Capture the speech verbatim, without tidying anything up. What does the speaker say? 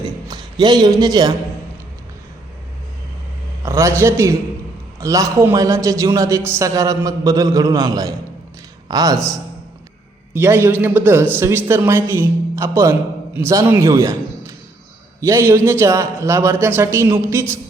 या योजनेच्या राज्यातील लाखो महिलांच्या जीवनात एक सकारात्मक बदल घडवून आणला आहे. आज या योजनेबद्दल सविस्तर माहिती आपण जाणून घेऊया. या योजनेच्या लाभार्थ्यांसाठी नुकतीच.